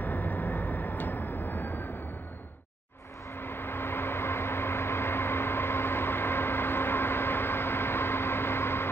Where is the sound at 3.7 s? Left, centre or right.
Left.